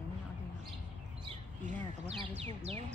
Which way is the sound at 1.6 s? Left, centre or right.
Centre.